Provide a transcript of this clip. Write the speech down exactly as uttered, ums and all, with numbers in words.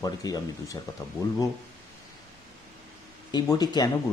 সম্পর্কেই আমি দু চার কথা বলবো। এই বইটি কেন?